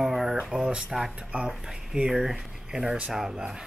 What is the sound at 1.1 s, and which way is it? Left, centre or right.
Speech, centre.